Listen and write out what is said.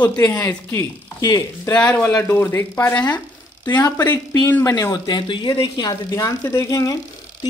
होते हैं इसकी, ये ड्रायर वाला डोर देख पा रहे हैं, तो यहाँ पर एक पिन बने होते हैं। तो ये देखिए, यहाँ से ध्यान से देखेंगे तो।